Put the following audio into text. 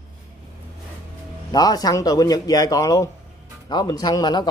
Đó, xăng từ bên Nhật về còn luôn. Đó, bình xăng mà nó.